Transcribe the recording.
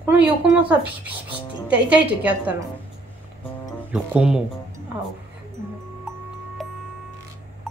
この横もさ、ピキピキピキって痛い時あったの。横も。あ、うん。